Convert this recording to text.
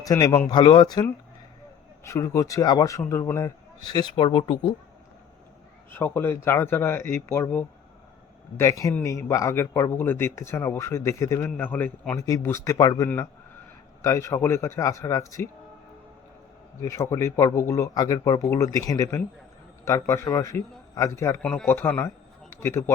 আছেন এবং ভালো আছেন। শুরু করছি আবার সুন্দরবনের শেষ পর্বটুকু। সকলে যারা যারা এই পর্ব দেখেননি বা আগের পর্বগুলো দেখতে চান অবশ্যই দেখে দেবেন, না হলে অনেকেই বুঝতে পারবেন না। তাই সকলের কাছে আশা রাখছি যে সকলেই পর্বগুলো, আগের পর্বগুলো দেখে নেবেন। তার পাশাপাশি আজকে আর কোনো কথা নয়, যেহেতু।